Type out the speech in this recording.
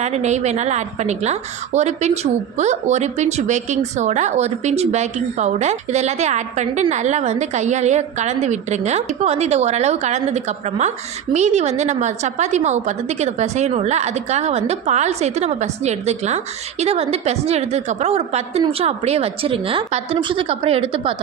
நெய் வேணாலும் ஆட் பண்ணிக்கலாம். ஒரு பிஞ்ச் உப்பு, ஒரு pinch baking soda, ஒரு pinch baking powder, இது எல்லாத்தையும் ஆட் பண்ணிட்டு நல்லா வந்து கையாலேயே கலந்து விட்டுருங்க. இப்போ வந்து இதை ஓரளவு கலந்ததுக்கப்புறமா மீதி வந்து நம்ம சப்பாத்தி மாவு பதத்துக்கு இதை பிசையணும்ல, அதுக்காக வந்து பால் சேர்த்து நம்ம பிசைஞ்சு எடுத்துக்கலாம். இதை வந்து பிசைஞ்சு எடுத்ததுக்கப்புறம் ஒரு 10 நிமிஷம் அப்படியே வச்சிருங்க. 10 நிமிஷத்துக்கு அப்புறம் எடுத்து பார்த்தோம்.